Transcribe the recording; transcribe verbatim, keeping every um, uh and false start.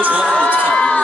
좋아하는 거 어떻게 알고?